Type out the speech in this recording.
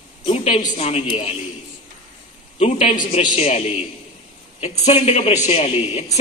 2 times స్నానం చేయాలి, 2 times brush చేయాలి, ఎక్సలెంట్ గా బ్రష్ చేయాలి.